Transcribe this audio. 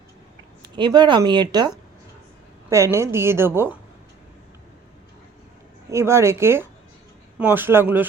এবার আমি এটা প্যানে দিয়ে দেব। এবার একে মশলাগুলোর